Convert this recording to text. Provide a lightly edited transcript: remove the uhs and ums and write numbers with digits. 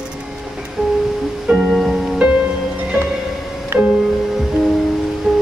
(no speech)